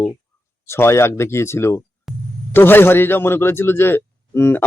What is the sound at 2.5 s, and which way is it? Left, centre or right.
Speech, left.